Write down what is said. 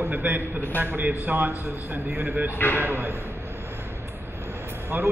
Event for the Faculty of Sciences and the University of Adelaide. I'd